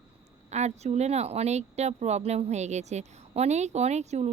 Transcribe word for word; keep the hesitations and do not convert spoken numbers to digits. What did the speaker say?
আর চুলে না অনেকটা প্রবলেম হয়ে গেছে, অনেক অনেক চুল।